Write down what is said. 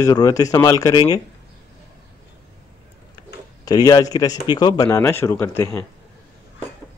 ज़रूरत इस्तेमाल करेंगे। चलिए आज की रेसिपी को बनाना शुरू करते हैं।